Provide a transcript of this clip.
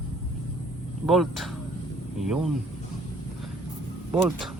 Bolt. Yun. Bolt.